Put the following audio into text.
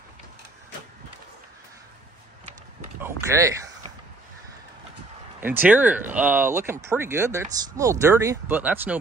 Okay. Interior, looking pretty good. It's a little dirty, but that's no